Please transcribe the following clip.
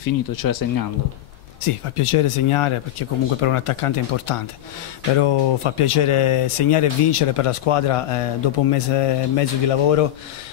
Finito, cioè segnando. Sì, fa piacere segnare perché comunque per un attaccante è importante, però fa piacere segnare e vincere per la squadra dopo un mese e mezzo di lavoro.